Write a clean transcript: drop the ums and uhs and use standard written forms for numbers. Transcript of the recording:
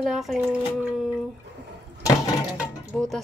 Malaking butas.